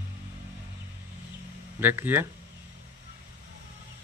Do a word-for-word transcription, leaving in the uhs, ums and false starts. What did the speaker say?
देखिए।